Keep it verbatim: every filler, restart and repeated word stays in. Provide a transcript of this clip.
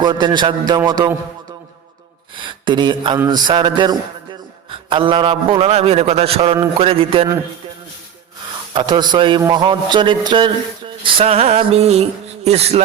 করতেন সাধ্য মতো। তিনি আনসারদের আল্লাহ রাব্বুল আলামিনের কথা স্মরণ করে দিতেন। অথচ এই মহৎ চরিত্রের সাহাবী ইসলাম।